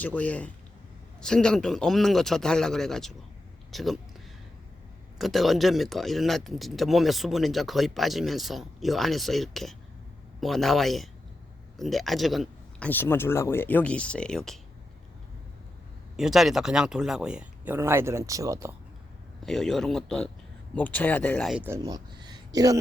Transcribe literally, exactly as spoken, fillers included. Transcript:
예. 생장 좀 없는 거 저 달라 그래가지고 지금 그때가 언제입니까? 일어났 진짜 몸에 수분이 이제 거의 빠지면서 요 안에서 이렇게 뭐가 나와요. 근데 아직은 안 심어주려고 해요. 여기 있어요. 여기. 요 자리다 그냥 둘라고 해요. 요런 아이들은 치워도 요, 요런 것도 목 쳐야 될 아이들 뭐 이런.